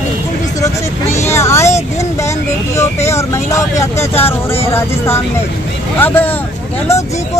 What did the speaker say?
बिल्कुल भी सुरक्षित नहीं है। आए दिन बहन बेटियों पे और महिलाओं पे अत्याचार हो रहे हैं राजस्थान में। अब गहलोत जी को।